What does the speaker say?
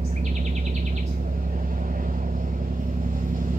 (no speech)